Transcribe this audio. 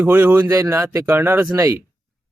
होळी होऊन जाईल ना ते कळणारच नाही.